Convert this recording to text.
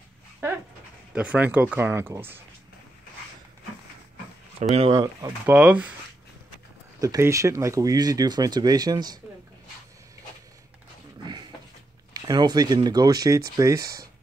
The Franco caruncles. So we're gonna go above the patient like we usually do for intubations. And hopefully you can negotiate space.